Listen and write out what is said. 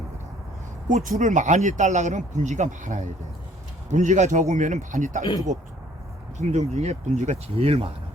고추를 많이 딸라 그러면 분지가 많아야 돼. 분지가 적으면 많이 딸 수가 없. 품종 중에 분지가 제일 많아.